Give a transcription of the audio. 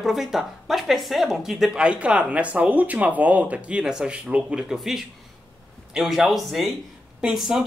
Aproveitar. Mas percebam que, aí claro, nessa última volta aqui, nessas loucuras que eu fiz, eu já usei pensando.